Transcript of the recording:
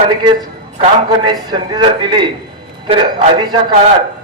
पालिकेत काम करण्याची संधी जर दिली तर आधीच्या काळात.